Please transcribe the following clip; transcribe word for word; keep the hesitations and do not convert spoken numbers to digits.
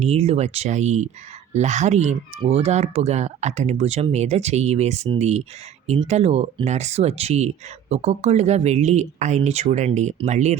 నీళ్ళు వచ్చాయి. లహరి ఓదార్పుగా అతని భుజం మీద చెయ్యి వేసింది. ఇంతలో నర్సు వచ్చి, ఒక్కొక్కళ్ళుగా వెళ్ళి ఆయన్ని చూడండి. మళ్ళీ.